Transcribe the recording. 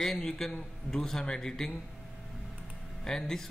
Again you can do some editing, and this